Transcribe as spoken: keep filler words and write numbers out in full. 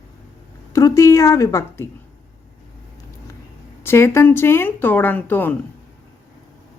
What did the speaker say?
తృతీయా విభక్తి. చేతంచేన్ తోడంతోన్.